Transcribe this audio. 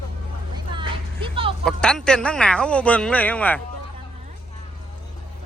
บักตันเต้นทั้งหน้าเขาบ่เบิ่งเลยยังว่า